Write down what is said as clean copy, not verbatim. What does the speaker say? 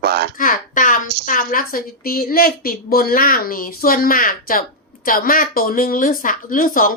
ว่า ค่ะ ตามหลักสถิติเลขติดบนล่างนี่ ส่วนมากจะมาตัวหนึ่งหรือสอง